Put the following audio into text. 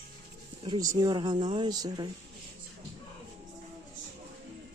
Різні органайзери.